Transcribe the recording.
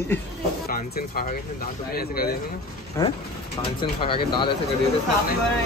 तानसेन खा खा के दांत अपने ऐसे कर दिए थे ना। हैं? तानसेन खा खा के दांत ऐसे कर दिए थे उसने।